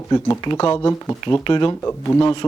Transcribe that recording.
Büyük mutluluk aldım, mutluluk duydum. Bundan sonra